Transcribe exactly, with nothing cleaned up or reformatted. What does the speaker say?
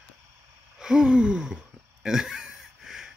Whew. And,